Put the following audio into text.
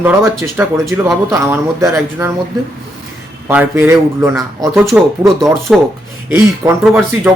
ধরাবার চেষ্টা করেছিল ভাবো তো, আমার মধ্যে আর একজনের মধ্যে পেরে উঠলো না। অথচ পুরো দর্শক এই কন্ট্রোভার্সি।